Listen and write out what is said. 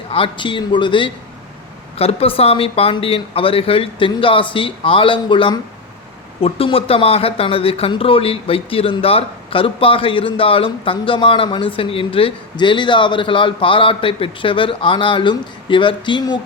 ஆட்சியின் பொழுது கருப்பசாமி பாண்டியன் அவர்கள் தென்காசி, ஆலங்குளம் ஒட்டுமொத்தமாக தனது கண்ட்ரோலில் வைத்திருந்தார். கருப்பாக இருந்தாலும் தங்கமான மனுஷன் என்று ஜெயலலிதா அவர்களால் பாராட்டை பெற்றவர். ஆனாலும் இவர் திமுக.